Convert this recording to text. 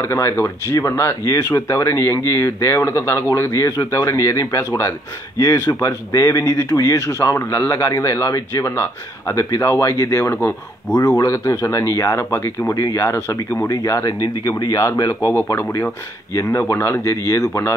இருக்க ஜீவன்னா இயேசுவை தவிர நீ எங்கேயும் தேவனுக்கும் தனக்கும் உலகத்துக்கு இயேசுவை தவிர நீ எதையும் பேசக்கூடாது. இயேசு பரிசு தேவ நீதி டு இயேசு சாம நல்ல காரியம் தான் எல்லாமே ஜீவன் தான். அந்த பிதாவாகிய தேவனுக்கும் முழு உலகத்துக்கும் சொன்னா நீ யாரை பகைக்க முடியும், யாரை சபிக்க முடியும், யாரை நிந்திக்க முடியும், யார் மேலே கோபப்பட முடியும்? என்ன பண்ணாலும் சரி, ஏது பண்ணாலும்.